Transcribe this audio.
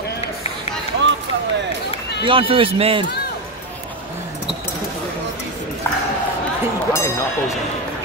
Beyond Fu is mid. I am not posing.